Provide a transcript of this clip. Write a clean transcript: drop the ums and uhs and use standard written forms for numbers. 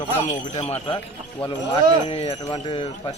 చెప్పడం ఒకటే మాట, వాళ్ళు మాట ఎటువంటి.